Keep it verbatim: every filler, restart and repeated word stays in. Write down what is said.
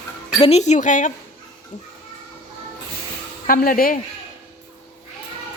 วันนี้คิวใครครับ ทำแล้วเด้